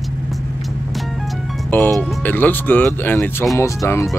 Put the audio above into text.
So it looks good and it's almost done, but